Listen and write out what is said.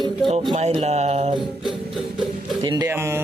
Of my love. Tindi ang.